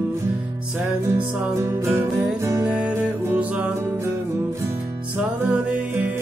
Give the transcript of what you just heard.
Sen sandım ellere uzandım, sana değil.